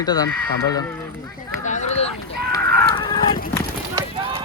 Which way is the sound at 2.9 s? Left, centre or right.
Centre.